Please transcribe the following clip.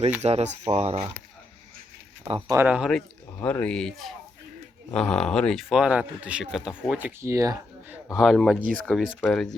Горить зараз фара. А фара горить? Горить. Ага, горить фара, тут ще катафотик є. Гальма дискові спереді.